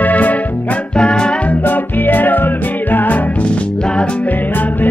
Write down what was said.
Cantando quiero olvidar las penas de